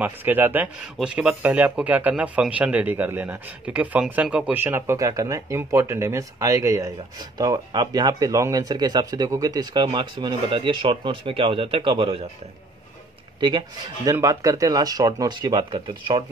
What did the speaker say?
Marks के जाते हैं। उसके बाद पहले आपको क्या करना है, फंक्शन रेडी कर लेना है, क्योंकि फंक्शन का क्वेश्चन आपको क्या करना है, इंपॉर्टेंट है, मीन्स आएगा ही आएगा। तो आप यहाँ पे लॉन्ग आंसर के हिसाब से देखोगे तो इसका मार्क्स मैंने बता दिया, शॉर्ट नोट्स में क्या हो जाता है, कवर हो जाता है, ठीक है। Then बात करते हैं last short notes की बात करते हैं। तो शॉर्ट